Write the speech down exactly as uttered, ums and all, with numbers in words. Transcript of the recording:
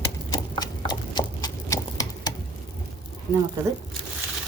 നമുക്കത്.